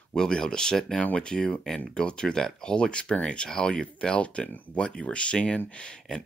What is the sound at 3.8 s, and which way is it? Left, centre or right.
Speech, left.